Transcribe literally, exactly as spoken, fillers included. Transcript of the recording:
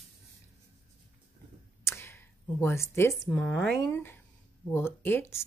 Was this mine? Will it